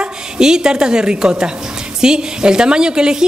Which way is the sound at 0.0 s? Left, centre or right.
Centre.